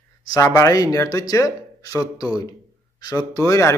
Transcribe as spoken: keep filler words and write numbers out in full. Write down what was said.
Sabine অর্থ হচ্ছে সত্তর, সত্তর।